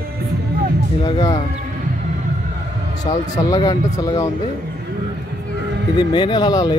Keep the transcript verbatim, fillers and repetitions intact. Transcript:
ఇలాగా చాలా చల్లగా అంటే చల్లగా ఉంది. ఇది మే నెల అలా లేదు.